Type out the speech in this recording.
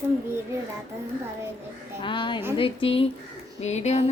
Video ഇടാത്തെന്ന് പറയട്ടെ. ആ, എന്ത് പറ്റി? വീഡിയോ ഒന്നും.